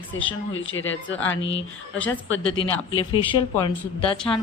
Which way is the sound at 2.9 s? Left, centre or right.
Centre.